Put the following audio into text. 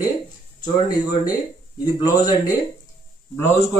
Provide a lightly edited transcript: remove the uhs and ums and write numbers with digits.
చూడండి, ఇదిగోండి, ఇది బ్లౌజ్ అండి. బ్లౌజ్.